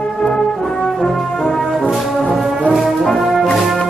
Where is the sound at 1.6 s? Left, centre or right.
Centre.